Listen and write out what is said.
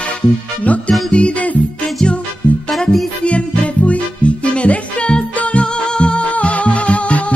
No te olvides que yo para ti siempre fui y me dejas dolor.